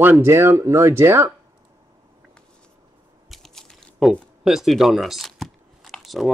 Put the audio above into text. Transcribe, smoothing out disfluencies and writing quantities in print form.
One down, no doubt. Oh, let's do Donruss. So